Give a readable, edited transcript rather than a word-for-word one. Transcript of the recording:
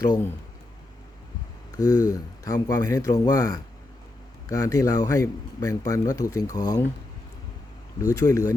ตรง คือทำความเห็นให้ตรงว่า การที่เราให้แบ่งปันวัตถุสิ่งของ หรือช่วยเหลือ